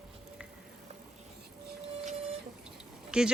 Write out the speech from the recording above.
Gece.